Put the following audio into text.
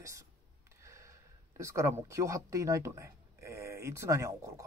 です。ですからもう気を張っていないとね、いつ何が起こるか。